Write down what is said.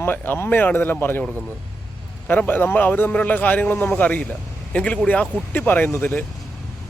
അമ്മയാണ് ഇതെല്ലാം പറഞ്ഞു കൊടുക്കുന്നത്. കാരണം അവർ തമ്മിലുള്ള കാര്യങ്ങളൊന്നും നമുക്കറിയില്ല. എങ്കിൽ കൂടി ആ കുട്ടി പറയുന്നതിൽ